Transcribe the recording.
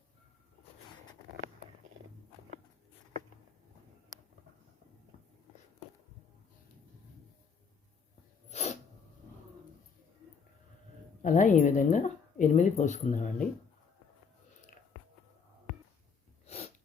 అలా ఈ విధంగా 8 పోసుకుందామండి.